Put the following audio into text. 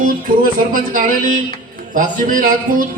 પૂર્વ સરપંચ કારેલી, ભાગજીભાઈ રાજપૂત.